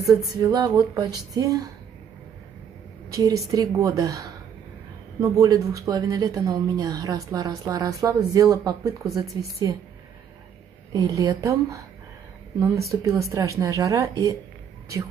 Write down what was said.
Зацвела вот почти через 3 года. Но более 2,5 лет она у меня росла, росла, росла. Сделала попытку зацвести и летом, но наступила страшная жара, и